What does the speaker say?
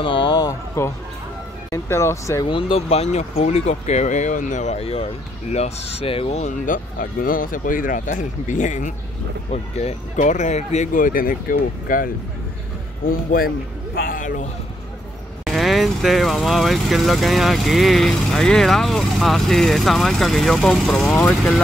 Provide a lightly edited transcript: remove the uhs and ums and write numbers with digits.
Conozco. Gente, los segundos baños públicos que veo en Nueva York. Los segundos. Aquí uno no se puede hidratar bien porque corre el riesgo de tener que buscar un buen palo. Gente, vamos a ver qué es lo que hay aquí. Hay helado así, de esa marca que yo compro. Vamos a ver qué es la